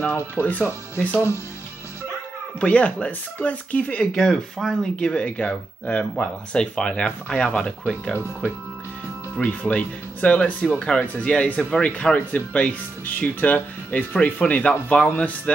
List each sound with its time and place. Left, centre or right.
0.4 s speech: left
2.6 s speech: left
4.1 s speech: centre
4.9 s speech: centre
9.4 s speech: left